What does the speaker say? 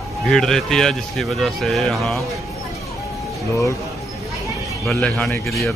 भीड़ रहती है, जिसकी वजह से यहाँ लोग भल्ले खाने के लिए।